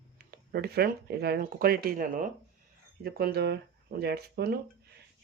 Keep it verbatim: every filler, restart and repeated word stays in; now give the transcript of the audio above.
ನೋಡಿ ಫ್ರೆಂಡ್, ಈಗ ಕುಕ್ಕರ್ ಇಟ್ಟಿದ್ದೀನಿ ನಾನು. ಇದಕ್ಕೊಂದು ಒಂದು ಎರಡು ಸ್ಪೂನು.